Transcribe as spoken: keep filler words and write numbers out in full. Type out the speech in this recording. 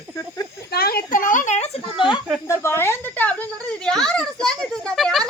நாங்க இத்தனை நாளா நினைச்சிட்டு இருந்தோம், இந்த பயந்துட்டு அப்படின்னு சொல்றது இது யாரோட ஸ்லாங்? இது நம்ம யார்?